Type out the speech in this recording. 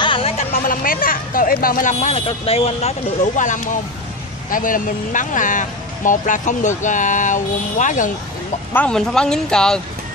Là nó canh 35 m á, coi 35 á là coi đây quanh đó có được đủ 35 không? Tại vì là mình bắn là một là không được quá gần, bắn mình phải bắn dính cờ.